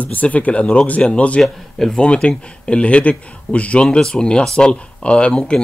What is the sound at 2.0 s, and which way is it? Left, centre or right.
Speech, left.